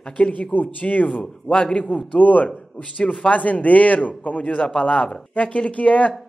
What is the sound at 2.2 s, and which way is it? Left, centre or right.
Speech, left.